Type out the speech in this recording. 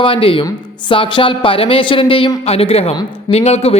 ഭഗവാന്റെയും സാക്ഷാൽ പരമേശ്വരന്റെയും അനുഗ്രഹം നിങ്ങൾക്ക്.